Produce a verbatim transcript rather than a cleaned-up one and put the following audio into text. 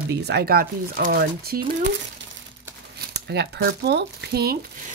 These. I got these on Temu. I got purple, pink.